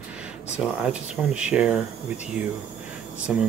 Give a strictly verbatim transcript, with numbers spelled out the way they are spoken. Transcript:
So I just want to share with you some of